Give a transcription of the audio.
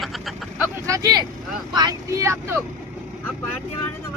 અકું ખાજી party આપતો. આ party વાળાને તો.